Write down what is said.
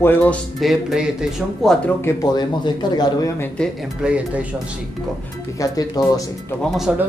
Juegos de PlayStation 4 que podemos descargar obviamente en PlayStation 5. Fíjate todos estos. Vamos a hablar.